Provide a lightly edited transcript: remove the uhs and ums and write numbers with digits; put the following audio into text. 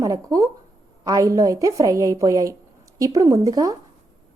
మనకు ఆయిల్లో అయితే ఫ్రై అయిపోయాయి. ఇప్పుడు ముందుగా